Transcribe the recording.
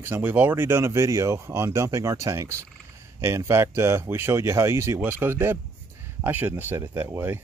And we've already done a video on dumping our tanks. In fact, we showed you how easy it was because Deb, I shouldn't have said it that way.